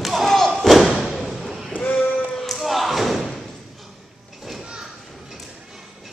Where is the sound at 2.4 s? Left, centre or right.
Centre.